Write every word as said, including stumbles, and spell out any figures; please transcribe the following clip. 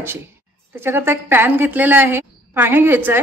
त्याच्याकरता एक पॅन घेतलेला आहे, पाणी घ्यायचं आहे.